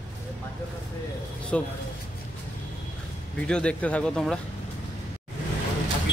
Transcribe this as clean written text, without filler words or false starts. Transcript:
সব ভিডিও দেখতে থাকো তোমরা।